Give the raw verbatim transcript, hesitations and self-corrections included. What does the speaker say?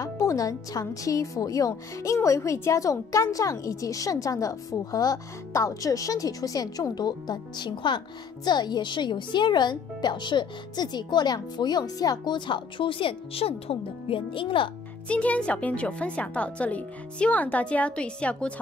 不能长期服用，因为会加重肝脏以及肾脏的负荷，导致身体出现中毒等情况。这也是有些人表示自己过量服用夏枯草出现肾痛的原因了。今天小编就分享到这里，希望大家对夏枯草。